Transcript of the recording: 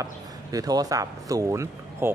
หรือโทรศัพท์ 0 6